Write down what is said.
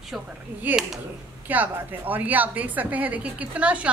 Show कर रही हूँ। ये देखिए क्या बात है। और ये आप देख सकते हैं, देखिए कितना